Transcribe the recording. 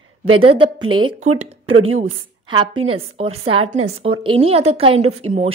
Whether the play could produce happiness or sadness or any other kind of emotion.